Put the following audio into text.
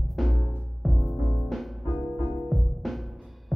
(no speech)